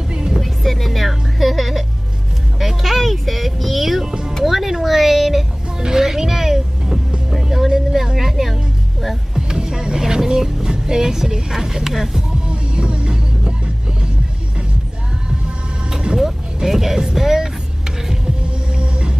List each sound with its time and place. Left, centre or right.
0.1 s music: centre
0.4 s speech: centre
4.5 s a sound: centre
5.8 s music: centre
9.3 s vehicle: centre
12.4 s music: right
15.2 s music: right
16.5 s music: centre
18.4 s hum: right